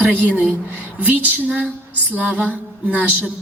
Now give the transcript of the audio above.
України. Вічна слава нашим.